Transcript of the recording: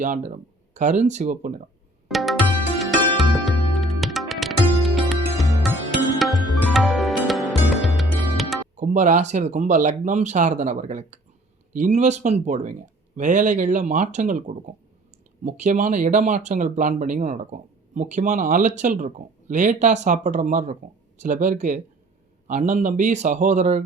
நிறம் கருஞ்சிவப்பு நிறம். கும்ப ராசி அல்லது கும்ப லக்னம் சார்ந்த நபர்களுக்கு இன்வெஸ்ட்மெண்ட் போடுவீங்க. வேலைகளில் மாற்றங்கள் கொடுக்கும். முக்கியமான இடமாற்றங்கள் பிளான் பண்ணிங்கன்னா நடக்கும். முக்கியமான அலைச்சல் இருக்கும். லேட்டாக சாப்பிட்ற மாதிரி இருக்கும். சில பேருக்கு அண்ணன் தம்பி சகோதரர்.